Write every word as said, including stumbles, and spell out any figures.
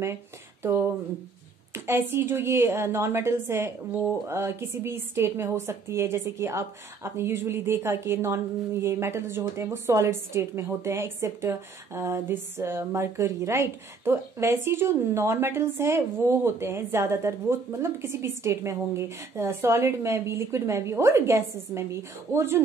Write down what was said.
में। तो ऐसी जो ये नॉन मेटल्स है वो आ, किसी भी स्टेट में हो सकती है। जैसे कि आप आपने यूजुअली देखा कि नॉन ये मेटल्स जो होते हैं वो सॉलिड स्टेट में होते हैं, accept this mercury, right. तो वैसी जो नॉन मेटल्स है वो होते हैं ज़्यादातर, वो मतलब किसी भी स्टेट में होंगे, सॉलिड में भी, लिक्विड में भी और गैसेस में भी। और जो।